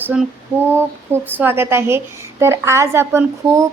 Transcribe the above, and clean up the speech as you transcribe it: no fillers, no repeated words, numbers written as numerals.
खूप खूप स्वागत आहे. तर आज आपण खूप